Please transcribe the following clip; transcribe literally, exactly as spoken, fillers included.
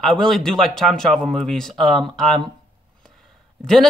I really do like time travel movies. Um, I'm Dennis.